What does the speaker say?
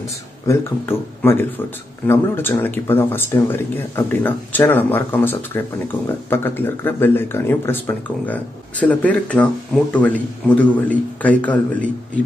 Welcome to Magizh Foods. நம்மளோட சேனலுக்கு இப்போ தான் ஃபஸ்ட் டைம் வரீங்க அப்படின்னா சேனலை மறக்காமல் சப்ஸ்கிரைப் பண்ணிக்கோங்க. பக்கத்தில் இருக்கிற பெல் ஐக்கானையும் ப்ரெஸ் பண்ணிக்கோங்க. சில பேருக்கெல்லாம் மூட்டு வலி, முதுகு வலி, கை கால் வலி,